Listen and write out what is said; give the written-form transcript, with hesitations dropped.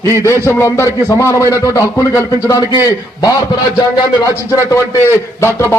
ఈ దేశంలో అందరికీ సమానమైనటువంటి హక్కులు కల్పించడానికి భారత రాజ్యాంగాన్ని రచించినటువంటి డాక్టర్.